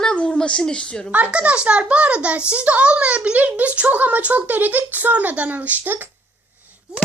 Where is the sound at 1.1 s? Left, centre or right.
Right.